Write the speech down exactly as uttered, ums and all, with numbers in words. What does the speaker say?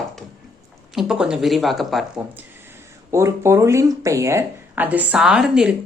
பார்த்தோம். இப்போ கொஞ்சம் விரிவாக பார்ப்போம். ஒரு பொருளின் பெயர் அது சார்ந்திருக்கும்.